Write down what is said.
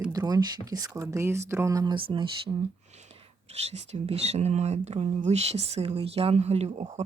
Дронщики, склади з дронами знищені. Рашистів більше немає дронів. Вищі сили, янголів, охорони.